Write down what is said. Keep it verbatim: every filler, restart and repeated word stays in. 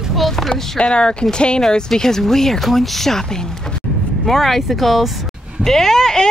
Cold for the shirt. And our containers because we are going shopping. More icicles. There